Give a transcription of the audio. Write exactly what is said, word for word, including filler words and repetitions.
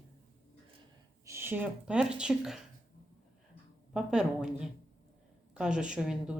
Ще перчик папероні. Кажуть, що він дуже.